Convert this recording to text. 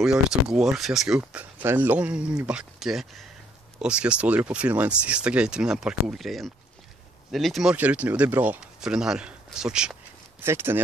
Och jag är ute och går för jag ska upp för en lång backe och ska stå där uppe och filma en sista grej till den här parkourgrejen. Det är lite mörkare ute nu och det är bra för den här sorts effekten.